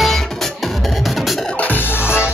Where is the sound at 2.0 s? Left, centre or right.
Left.